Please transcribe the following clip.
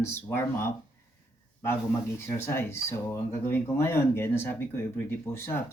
Warm up bago mag-exercise. So, ang gagawin ko ngayon, gaya na sabi ko, everyday push up.